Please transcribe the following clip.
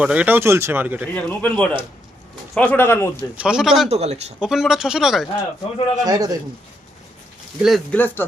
Border, এটাও চলছে মার্কেটে। এই দেখেন ওপেন বর্ডার 600 টাকার মধ্যে। 600 টাকা? দুর্দান্ত collection. Open border 600 টাকায়? হ্যাঁ, 600 টাকার। শাড়িটা দেখুন, গ্লেজটা।